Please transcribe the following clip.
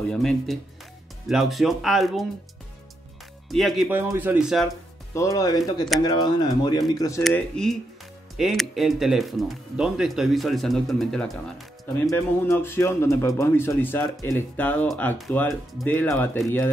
Obviamente, la opción álbum, y aquí podemos visualizar todos los eventos que están grabados en la memoria micro SD y en el teléfono, donde estoy visualizando actualmente la cámara. También vemos una opción donde podemos visualizar el estado actual de la batería.